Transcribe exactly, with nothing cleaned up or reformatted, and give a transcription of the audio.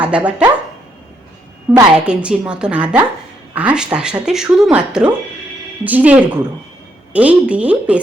আদা বাটা বা এক ইঞ্চির মতন আদা, আর তার সাথে শুধুমাত্র জিরের গুঁড়ো, এই দিয়েই পেস্ট।